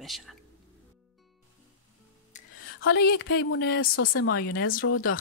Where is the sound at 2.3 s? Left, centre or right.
Left.